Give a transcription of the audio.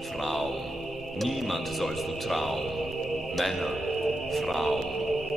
Frauen, niemand sollst du trauen. Männer, Frauen.